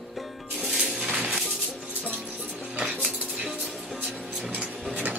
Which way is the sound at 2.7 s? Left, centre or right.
Right.